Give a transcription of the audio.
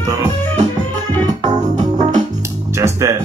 Just that.